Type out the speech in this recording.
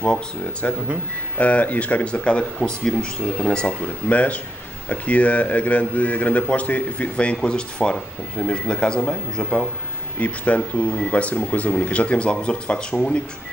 Xbox, etc. E as cabines de arcada que conseguirmos também nessa altura. Mas aqui a grande aposta é, vêm coisas de fora, portanto, vem mesmo da casa-mãe, no Japão, e portanto vai ser uma coisa única. Já temos alguns artefactos que são únicos.